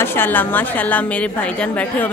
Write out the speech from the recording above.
माशाल्लाह माशाल्लाह, मेरे भाईजान बैठे हुए।